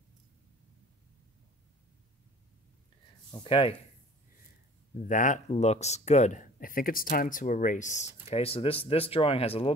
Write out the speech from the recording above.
Okay, that looks good. I think it's time to erase. Okay, so this drawing has a little